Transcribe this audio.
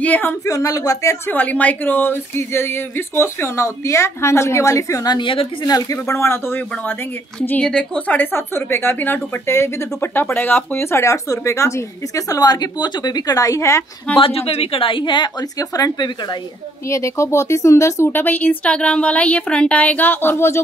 ये हम फियोना लगवाते हैं अच्छे वाली, माइक्रो इसकी जो ये विस्कोस फियोना होती है, हल्के वाली फियोना नहीं है। अगर किसी ने हल्के पे बनवाना तो वो भी बनवा देंगे। ये देखो 750 रुपए का बिना दुपट्टे, विद दुपट्टा पड़ेगा आपको ये 850 रुपए का। इसके सलवार के पोचों पे भी कढ़ाई है, बाजू पे भी कढ़ाई है और इसके फ्रंट पे भी कढ़ाई है। ये देखो बहुत ही सुंदर सूट है भाई, इंस्टाग्राम वाला। ये फ्रंट आएगा और वो जो